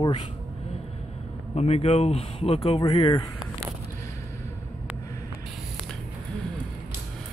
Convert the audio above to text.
Let me go look over here.